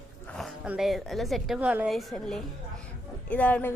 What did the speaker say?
ഉണ്ട്, നല്ല സെറ്റപ്പാണ് ഗൈസ് അല്ലേ? ഇതാണ്.